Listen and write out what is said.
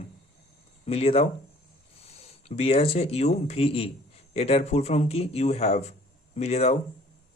মিলিয়ে দাও। বি আছে UVE, এটার ফুল ফর্ম কি? You have, মিলিয়ে দাও।